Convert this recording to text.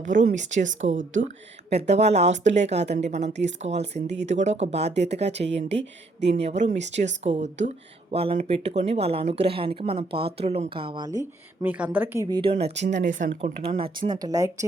ఎవరూ మిస్ చేసుకోవద్దు. పెద్దవాళ్ళ ఆస్తులే కాదండి మనం తీసుకోవాల్సింది, ఇది కూడా ఒక బాధ్యతగా చేయండి. దీన్ని ఎవరూ మిస్ చేసుకోవద్దు. వాళ్ళని పెట్టుకొని వాళ్ళ అనుగ్రహానికి మనం పాత్రులం కావాలి. మీకు అందరికీ ఈ వీడియో నచ్చిందనేసి అనుకుంటున్నాను. నచ్చిందంటే లైక్.